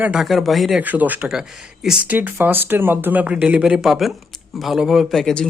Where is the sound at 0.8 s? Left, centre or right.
Right.